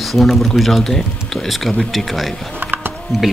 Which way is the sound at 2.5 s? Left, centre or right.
Right.